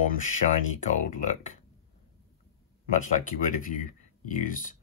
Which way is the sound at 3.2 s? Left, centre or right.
Left.